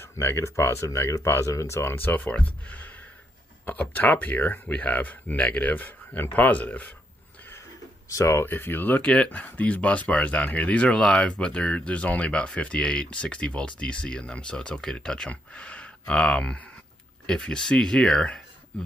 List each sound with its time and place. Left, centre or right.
0.0 s speech: left
2.0 s speech: left
3.9 s speech: left
8.5 s speech: left
9.0 s speech: left